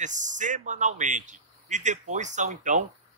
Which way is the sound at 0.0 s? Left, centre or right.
Right.